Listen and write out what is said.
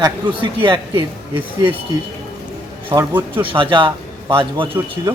Atrocity অ্যাক্টের SC এসটির সর্বোচ্চ সাজা 5 বছর ছিল।